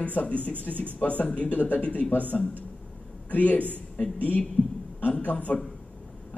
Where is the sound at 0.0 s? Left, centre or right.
Left.